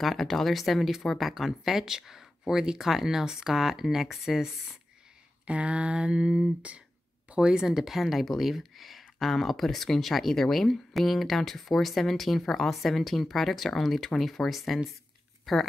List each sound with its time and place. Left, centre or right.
0.0 s speech: centre
5.5 s a sound: right
7.6 s speech: centre